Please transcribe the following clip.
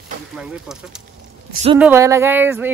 अलिक महँगै पर्छ। सुन्नु भयो होला गाइस।